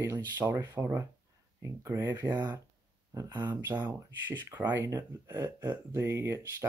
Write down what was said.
Feeling sorry for her in graveyard and arms out, and she's crying at the.